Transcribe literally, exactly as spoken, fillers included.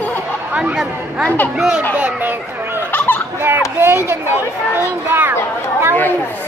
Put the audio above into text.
On the on the big big manta ray. They're big and they stand out. That one's.